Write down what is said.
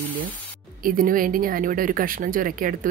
ഇതിനു വേണ്ടി ഞാനിവിടെ ഒരു കഷ്ണം ചുരക്ക എടുത്ത്.